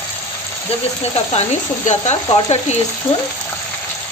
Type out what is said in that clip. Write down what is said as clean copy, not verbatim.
जब इसमें का पानी सूख जाता, 1/4 टीस्पून।